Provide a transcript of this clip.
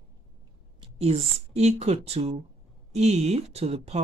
is equal to e to the power